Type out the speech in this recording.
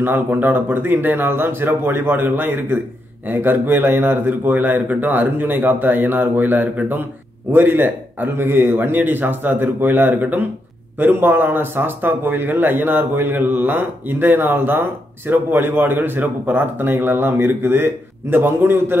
நாள் கொண்டாடப்படுது. இன்றைய நாள் தான் சிறப்பு வழிபாடுகள்லாம் இருக்குது. கற்குவேல் ஐயனார் திருக்கோயிலாக இருக்கட்டும், அருஞ்சுனை காத்த ஐயனார் கோயிலாக இருக்கட்டும், உவரியில் அருள்மிகு வன்னியடி சாஸ்தா திருக்கோயிலாக இருக்கட்டும், பெரும்பாலான சாஸ்தா கோயில்கள், ஐயனார் கோயில்கள் எல்லாம் இன்றைய நாள் தான் சிறப்பு வழிபாடுகள், சிறப்பு பிரார்த்தனைகள் எல்லாம் இருக்குது. இந்த பங்குனி உத்திர